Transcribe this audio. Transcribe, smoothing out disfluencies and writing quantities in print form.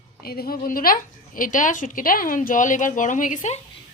এই দেখো বন্ধুরা, এটা শুটকিটা এখন জল এবার গরম হয়ে গেছে।